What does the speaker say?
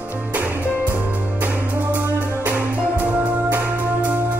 (no speech)